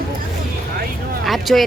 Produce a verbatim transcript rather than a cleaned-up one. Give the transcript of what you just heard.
આપ જોઈ.